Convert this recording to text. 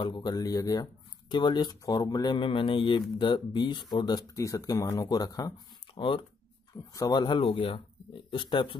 को कर लिया गया। केवल इस फॉर्मूले में मैंने ये 20 और 10% के मानों को रखा और सवाल हल हो गया। इस टाइप से।